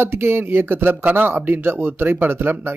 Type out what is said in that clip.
கார்த்திகேயன் இயக்கத்துல கனா அப்படின்ற ஒரு திரைப்படத்துல.